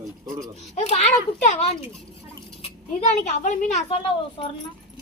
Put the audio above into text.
வாடா குட்டை வா நீ. இதுதான் அன்னைக்கு அவ்வளவு மீன் அசால்ட்டா சொன்ன.